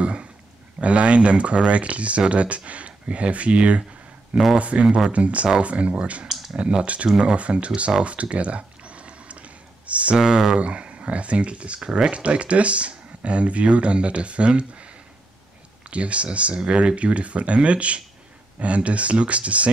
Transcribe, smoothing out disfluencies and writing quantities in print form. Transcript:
Align them correctly so that we have here north inward and south inward, and not two north and two south together. So I think it is correct like this, and viewed under the film it gives us a very beautiful image, and this looks the same.